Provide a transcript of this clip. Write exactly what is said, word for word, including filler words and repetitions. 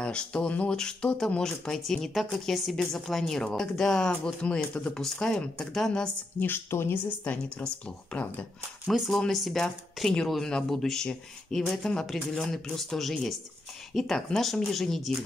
что ну вот что-то может пойти не так, как я себе запланировал. Когда вот мы это допускаем, тогда нас ничто не застанет врасплох, правда. Мы словно себя тренируем на будущее, и в этом определенный плюс тоже есть. Итак, в нашем еженедельнике.